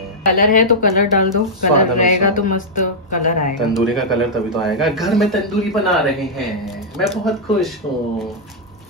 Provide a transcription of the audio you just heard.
Colour है तो colour डाल दो, कलर रहेगा तो मस्त कलर आएगा। तंदूरी का कलर तभी तो आएगा। घर में तंदूरी बना रहे हैं, मैं बहुत खुश हूँ।